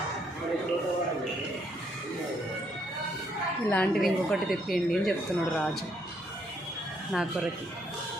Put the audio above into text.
ఇలాంటిది ఇంకొకటి తెప్పియండి అని చెప్తున్నాడు రాజు నా కొరకి.